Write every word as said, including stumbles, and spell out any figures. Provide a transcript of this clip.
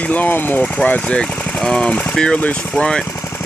Lawnmower project, um, Fearless front.